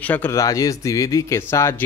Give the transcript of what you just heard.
राजेश द्विवेदी के साथ।